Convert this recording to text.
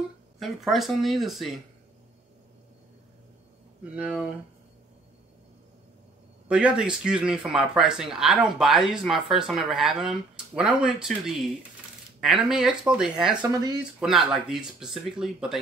Have a price on these? Let's see. No. But you have to excuse me for my pricing. I don't buy these. My first time ever having them. When I went to the Anime Expo, they had some of these. Well, not like these specifically, but they